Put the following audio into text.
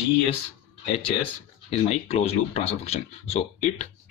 GSHS is my closed loop transfer function. So it